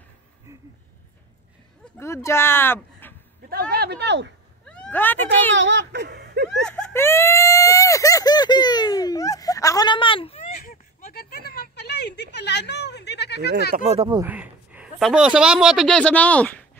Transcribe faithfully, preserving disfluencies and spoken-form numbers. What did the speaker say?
Good job. Bitaw ka, bitaw! Go, Ate Jane. Ako naman. Maganda naman pala, hindi pala ano, hindi nakakatakot. Eh, takbo, takbo. Takbo, sama mo, Ate Jane, sama mo.